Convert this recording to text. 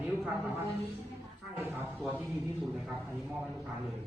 นี้ลูกค้าสามารถ ตัวนี้ใช่ไหมคะ ใช่ครับตัวที่ดีที่สุดเลยครับ อันนี้มอบให้ลูกค้าเลย